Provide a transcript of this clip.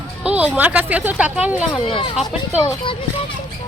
ও মার কাছ থেকে তো টাকা আনলাম না, সাপের তো।